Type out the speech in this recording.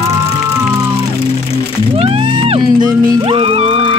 De mi llorona.